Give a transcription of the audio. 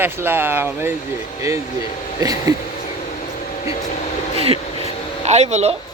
আসলাম, এই যে এই যে আই বলো।